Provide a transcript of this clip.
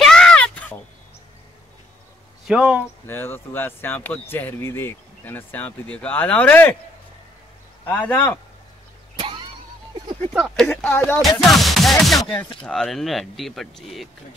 सांप। ले तो तू आज सांप को जहर भी देख, तैने सांप ही देखा। आ जाओ रे, आ जाओ। आ जाओ। सारे ने हड्डी पट्टी एक।